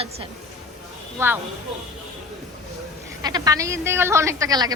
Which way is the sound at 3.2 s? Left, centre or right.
Centre.